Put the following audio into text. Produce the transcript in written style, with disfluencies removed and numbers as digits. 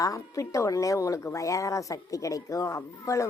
சாப்பிட்ட உடனே உங்களுக்கு வயகரா சக்தி கிடைக்கும். அவ்வளவு.